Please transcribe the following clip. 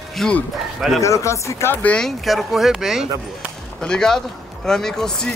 Juro. Eu quero classificar bem, quero correr bem. Vai dar boa. Tá ligado? Pra mim conseguir.